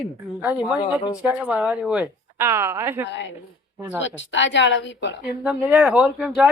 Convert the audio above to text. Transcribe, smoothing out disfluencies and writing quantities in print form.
અને એમાં પિચકારી મારવાની હોય. હા. હું ના કરે. સ્વચ્છતા જાળવવી પડે. એમને નહીં યાર, 100 રૂપિયામાં.